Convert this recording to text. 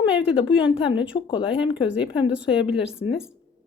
Ama evde de bu yöntemle çok kolay hem közleyip hem de soyabilirsiniz.